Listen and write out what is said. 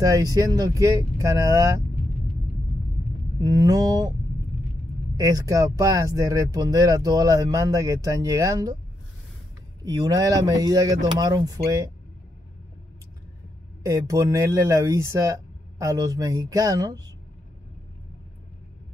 Está diciendo que Canadá no es capaz de responder a todas las demandas que están llegando, y una de las medidas que tomaron fue ponerle la visa a los mexicanos.